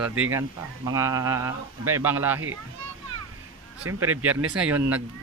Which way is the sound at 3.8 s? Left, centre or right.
Right.